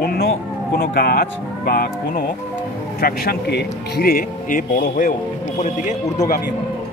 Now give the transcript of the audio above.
অন্য কোনো গাছ বা কোনো ট্রাকশনকে ঘিরে এ বড় হয়ে ওঠে, উপরের দিকে ঊর্ধ্বগামী হয়।